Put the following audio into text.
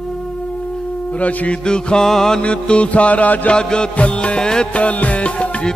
रशीद खान तू सारा जग तले तले।